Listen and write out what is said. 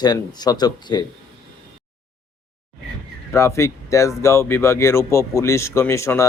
স্বচক্ষে। ট্রাফিক তেজগাঁও বিভাগের উপ পুলিশ কমিশনার।